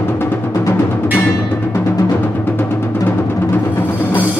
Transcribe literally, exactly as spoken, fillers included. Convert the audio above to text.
(no speech)